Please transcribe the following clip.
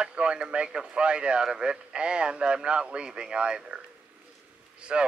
Going to make a fight out of it, and I'm not leaving either. So.